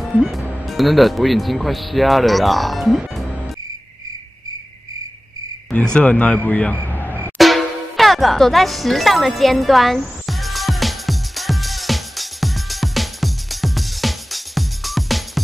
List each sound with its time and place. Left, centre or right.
0.0 s speech: centre
5.9 s a man's voice: left
6.9 s music: left
7.3 s music: centre